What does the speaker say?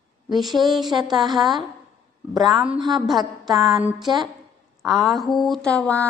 विशेषतः ब्राह्मभक्तान् च आहूतवान्।